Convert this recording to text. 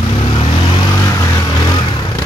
(no speech)